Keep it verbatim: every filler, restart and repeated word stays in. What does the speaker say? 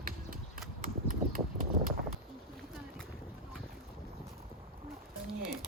아니.